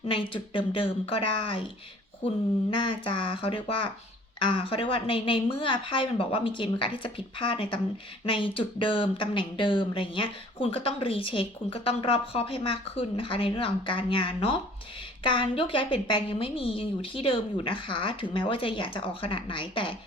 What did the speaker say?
ในจุดเดิมๆก็ได้ คุณน่าจะเขาเรียกว่าในเมื่อไพ่มันบอกว่ามีเกณฑ์โอกาสที่จะผิดพลาดในจุดเดิมตำแหน่งเดิมอะไรเงี้ย คุณก็ต้อง recheck คุณก็ต้องรอบคอบให้มากขึ้นนะคะ ในเรื่องของการงานเนาะ การโยกย้ายเปลี่ยนแปลงยังไม่มียังอยู่ที่เดิมอยู่นะคะ ถึงแม้ว่าจะอยากจะออกขนาดไหนแต่